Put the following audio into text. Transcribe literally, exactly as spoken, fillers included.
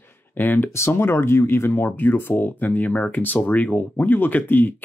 And some would argue even more beautiful than the American Silver Eagle when you look at the